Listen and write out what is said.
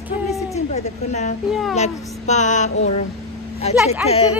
Probably sitting by the corner, like Spa or Like I didn't.